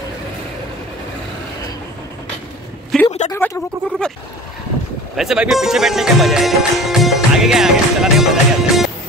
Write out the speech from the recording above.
वैसे बाइक में पीछे बैठने का मजा है, आगे क्या आगे चलाने का मजा नहीं आता है।